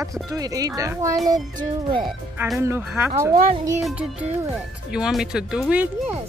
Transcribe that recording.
To do it either. I want to do it. I don't know how to. I want you to do it. You want me to do it? Yes.